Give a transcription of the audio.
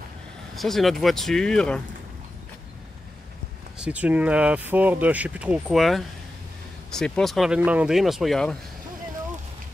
Ça, c'est notre voiture. C'est une Ford, je sais plus trop quoi. C'est pas ce qu'on avait demandé, mais c'est pas grave.